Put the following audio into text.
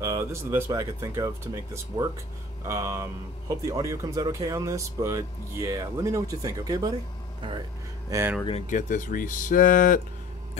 This is the best way I could think of to make this work. Hope the audio comes out okay on this, but yeah, let me know what you think, okay, buddy? Alright, and we're going to get this reset.